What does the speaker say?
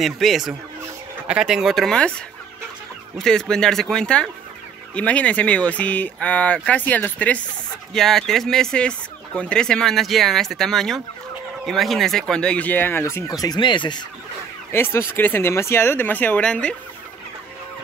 En peso. Acá tengo otro más. Ustedes pueden darse cuenta. Imagínense, amigos, si casi a los 3, ya 3 meses con 3 semanas llegan a este tamaño. Imagínense cuando ellos llegan a los 5 o 6 meses. Estos crecen demasiado, demasiado grande.